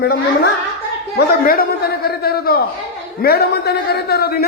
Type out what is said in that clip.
Madam ನಿಮ್ಮನ್ನ? ಮತ್ತೆ madam ಅಂತಾನೆ ಕರೀತಾ ಇರೋದು, ಮೇಡಮ್ ಅಂತಾನೆ ಕರೀತಾ ಇರೋದು.